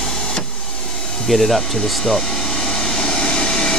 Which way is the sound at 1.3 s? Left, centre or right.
Centre.